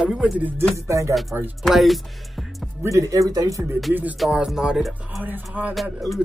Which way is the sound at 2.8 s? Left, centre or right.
Right.